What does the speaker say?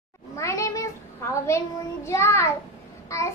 My name is Harvin Munjal. I